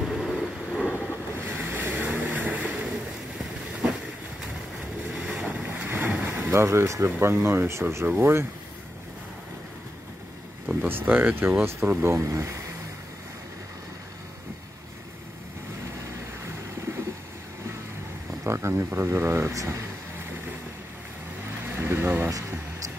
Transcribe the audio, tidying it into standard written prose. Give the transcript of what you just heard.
Даже если больной еще живой, то доставить его с трудом. Вот так они пробираются, бедолажки.